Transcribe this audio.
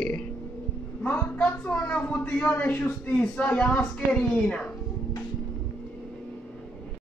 Ma chi cazzu mi nni futti, io nesciu u stissu, haiu a mascherina!